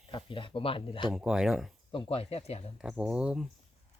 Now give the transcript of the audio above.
ครับพี่ละประมาณนี้ละ ต้มก้อยเนาะ ต้มก้อยแซ่บๆแล้ว ครับผม